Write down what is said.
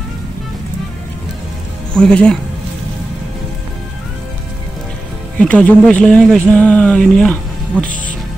Oke guys ya. Kita jumpai selanjutnya guys. Nah ini ya, putus.